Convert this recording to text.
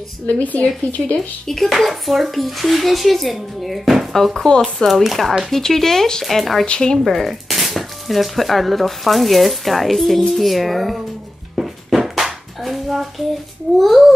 Let me see your Petri dish. You could put 4 Petri dishes in here. Oh, cool. So we got our Petri dish and our chamber. I'm going to put our little fungus guys in here. Unlock it. Woo!